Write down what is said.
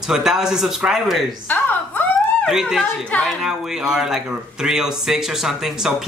To 1,000 subscribers. Oh, 3 digit. Right now we are like a 306 or something. So